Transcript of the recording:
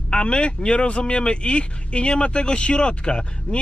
A my nie rozumiemy ich i nie ma tego środka.